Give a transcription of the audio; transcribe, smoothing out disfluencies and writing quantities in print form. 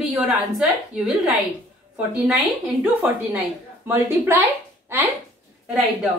Your answer you will write 49 into 49. Multiply and write down.